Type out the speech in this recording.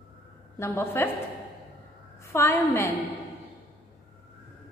Number fifth, fireman.